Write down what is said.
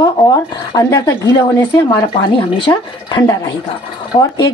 और अंदर तक गीला होने से हमारा पानी हमेशा ठंडा रहेगा। और एक